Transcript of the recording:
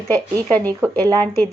అయితే ఇక నీకు ఎలాంటి.